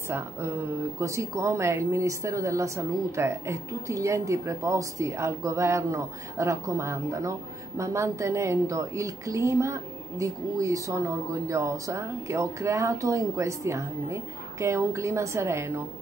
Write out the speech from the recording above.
Così come il Ministero della Salute e tutti gli enti preposti al governo raccomandano, ma mantenendo il clima di cui sono orgogliosa, che ho creato in questi anni, che è un clima sereno.